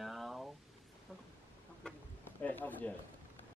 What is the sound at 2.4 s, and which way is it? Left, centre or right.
Speech, left.